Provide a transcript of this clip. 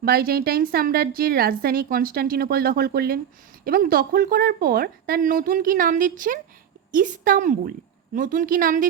Byzantine সাম্রাজ্যের রাজধানী Constantinople দখল করলেন এবং দখল করার পর তার নতুন কি নাম দিচ্ছেন? ইস্তাম্বুল। নতুন কি নাম?